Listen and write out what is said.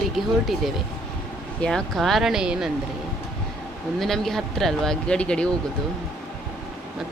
ಊರಿಗೆ ಹೊರಟಿದ್ದೇವೆ. ಯಾವ ಕಾರಣ ಏನಂದರೆ, ಒಂದು ನಮಗೆ ಹತ್ತಿರ ಅಲ್ವಾ, ಗಡಿ ಗಡಿ ಹೋಗೋದು. ಮತ್ತು.